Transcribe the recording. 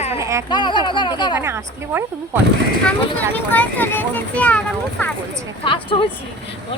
মানে 1 মিনিট ওখান থেকে এখানে আসলে পরে তুমি পটি আমি সুইমিং করে চলে এসেছি আর আমি বলছে। ফার্স্ট হয়েছি।